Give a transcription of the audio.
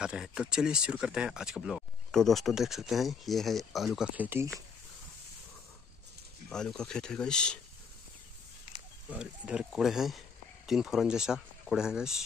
दिखाते हैं। तो चलिए शुरू करते हैं आज का ब्लॉग। तो दोस्तों देख सकते हैं ये है आलू का खेती, आलू का खेत है गाइस। और इधर कोड़े हैं, 3 फोरन जैसा कोड़े हैं गाइस।